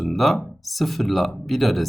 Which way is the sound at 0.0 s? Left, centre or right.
Centre.